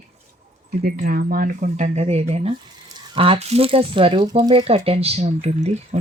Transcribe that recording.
ఇది డ్రామా అనుకుంటాం కదా ఏదైనా. ఆత్మిక స్వరూపం యొక్క అటెన్షన్ ఉంటుంది.